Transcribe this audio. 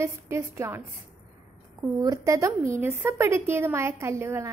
Stones. കൂർത്തതും മിനുസപ്പെടുത്തിയതുമായ കല്ലുകളാണ്.